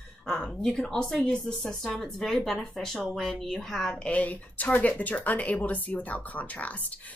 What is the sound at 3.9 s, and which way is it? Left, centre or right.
Speech, centre.